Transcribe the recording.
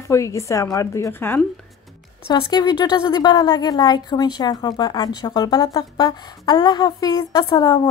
অই গেছে আমার দুইওখান। সো আজকে ভিডিওটা যদি ভালা লাগে, like, comment, share করবা, আর সকল ভালা থাকবা। আল্লাহ হাফিজ, আসসালামু।